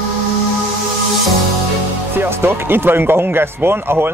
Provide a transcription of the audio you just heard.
Sziasztok! Itt vagyunk a Hungexpon, ahol